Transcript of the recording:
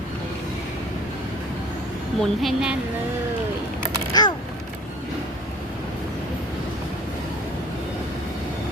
หมุนให้แน่นเลย